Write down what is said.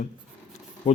O.